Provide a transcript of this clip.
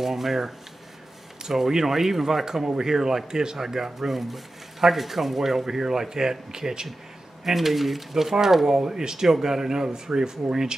On there. So, you know, even if I come over here like this, I got room, but I could come way over here like that and catch it. And the firewall is still got another 3 or 4 inches.